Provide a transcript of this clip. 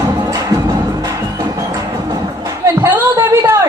Hello, Debidwar.